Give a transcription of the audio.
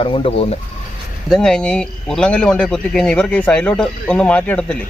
കൊണ്ട് പോകുന്നത്. ഇതും കഴിഞ്ഞ് ഈ ഉരുളങ്കല്ല് കൊണ്ടുപോയി കുത്തിക്കഴിഞ്ഞാൽ ഇവർക്ക് ഈ സൈഡിലോട്ട് ഒന്ന് മാറ്റിയെടുത്തില്ലേ.